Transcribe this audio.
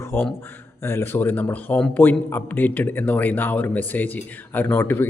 Home അല്ല sorry, നമ്മൾ home point updated എന്ന് പറയുന്ന ആ ഒരു മെസ്സേജ്, ആ ഒരു നോട്ടിഫിക്കേഷൻ.